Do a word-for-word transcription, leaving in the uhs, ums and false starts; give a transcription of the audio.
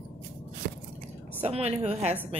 Someone who has been